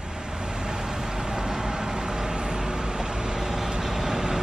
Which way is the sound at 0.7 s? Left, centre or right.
Right.